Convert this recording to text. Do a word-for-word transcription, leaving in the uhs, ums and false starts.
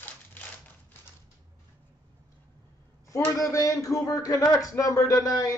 For the Vancouver Canucks, number to nine.